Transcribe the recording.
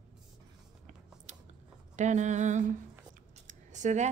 Ta-da! So that